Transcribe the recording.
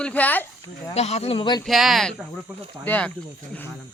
Fail, হাতে mobile fail, দেখ।